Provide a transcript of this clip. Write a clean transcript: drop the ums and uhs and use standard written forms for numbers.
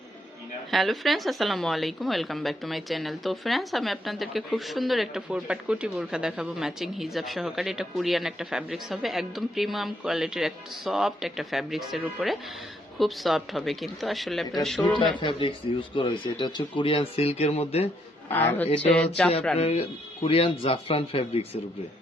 Hello friends, আসসালামু আলাইকুম, welcome back to my channel. তো ফ্রেন্ডস, আমি আপনাদেরকে খুব সুন্দর একটা ফোর পার্ট কোটি বোরখা দেখাবো ম্যাচিং হিজাব সহকারে। এটা কোরিয়ান একটা ফ্যাব্রিক্স হবে, একদম প্রিমিয়াম কোয়ালিটির একটা সফট একটা ফ্যাব্রিক্সের উপরে, খুব সফট হবে কিন্তু আসলে আপনার শোরুমে ফ্যাব্রিক্স ইউজ করা হয়েছে। এটা হচ্ছে কোরিয়ান সিল্কের মধ্যে, আর এটা হচ্ছে আপনার কোরিয়ান জাফরান ফ্যাব্রিক্স এর উপরে।